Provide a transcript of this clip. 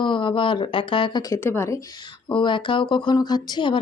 আবার একা একা খেতে পারে, ও একাও কখনো খাচ্ছে, আবার।